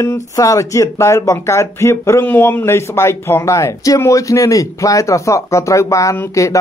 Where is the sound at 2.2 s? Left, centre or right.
Left.